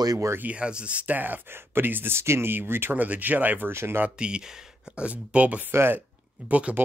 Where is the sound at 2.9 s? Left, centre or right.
Right.